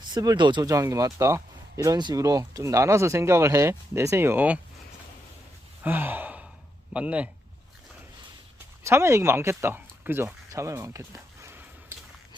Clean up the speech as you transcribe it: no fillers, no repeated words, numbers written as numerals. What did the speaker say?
습을 더 조절하는 게 맞다. 이런 식으로 좀 나눠서 생각을 해 내세요. 하, 맞네. 참외 얘기 많겠다. 그죠? 참외 많겠다.